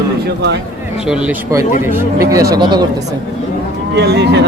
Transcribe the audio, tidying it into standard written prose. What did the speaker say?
40-35। বিক্রি আসা কত করতেছে?